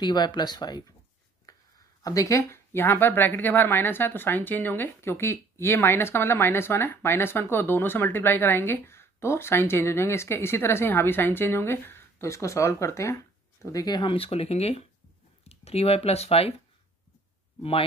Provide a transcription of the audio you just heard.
3y plus 5। अब देखिए यहाँ पर ब्रैकेट के बाहर माइनस है तो साइन चेंज होंगे, क्योंकि ये माइनस का मतलब -1 है, -1 को दोनों से मल्टीप्लाई कराएंगे तो साइन चेंज हो जाएंगे इसके। इसी तरह से यहाँ भी साइन चेंज होंगे, तो इसको सॉल्व करते हैं। तो देखिए हम इसको लिखेंगे 3y plus 5।